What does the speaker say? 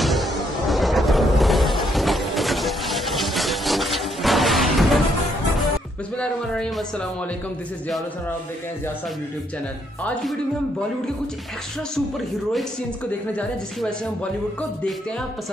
बिस्मिल्लाहिर्रहमानिर्रहीम, अस्सलाम वालेकुम। This is Zia Hasan और आप देख रहे हैं ज़िया साहब यूट्यूब चैनल। आज की वीडियो में हम बॉलीवुड के कुछ extra super heroic scenes को देखने जा रहे हैं जिसकी वजह से हम बॉलीवुड को देखते हैं, पसंद।